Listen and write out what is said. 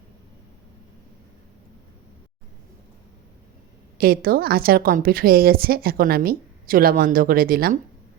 এই তো আচার কমপ্লিট হয়ে গেছে। এখন আমি চুলা বন্ধ করে দিলাম।